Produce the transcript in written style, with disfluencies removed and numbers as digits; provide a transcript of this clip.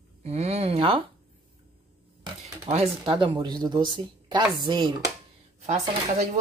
Ó. Ó o resultado, amores, do doce caseiro. Faça na casa de